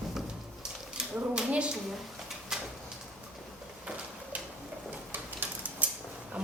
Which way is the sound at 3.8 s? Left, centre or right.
Right.